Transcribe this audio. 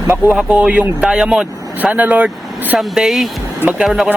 Makuha ko yung diamond. Sana Lord, someday magkaroon ako.